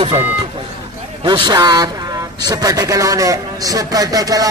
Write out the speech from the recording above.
Hisham, super tackle on है, super tackle.